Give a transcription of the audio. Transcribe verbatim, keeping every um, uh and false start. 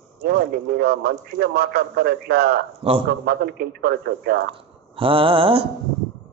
ఏమండి మీరు మంచిగా మాట్లాడతారు, ఎట్లా ఇంకొక మతం కించపరచవచ్చా? ఆ?